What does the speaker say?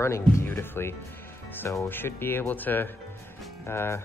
Running beautifully, so should be able to